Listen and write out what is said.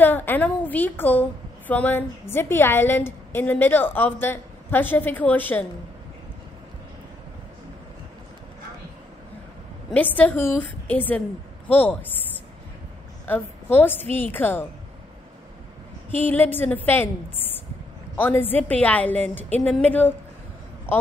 The animal vehicle from a zippy island in the middle of the Pacific Ocean. Mr. Hoof is a horse vehicle. He lives in a fence on a zippy island in the middle.